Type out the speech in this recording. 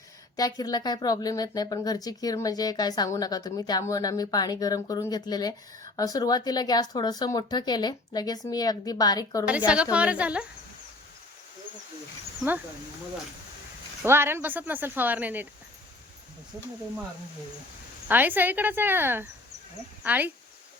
त्या खीरला काही प्रॉब्लेम येत नाही, पण घरची खीर म्हणजे काय सांगू नका तुम्ही. त्यामुळे ना मी पाणी गरम करून घेतलेले. सुरुवातीला गॅस थोडंसं मोठं केले, लगेच मी अगदी बारीक करून गॅस अरे सगळं फवार ठेवलेले. झालं मग वाऱ्यान बसत नसेल फवारणी नीट. बसत नाही, काही मारून घ्यायचं. आळी सगळीकडेच आहे आळी.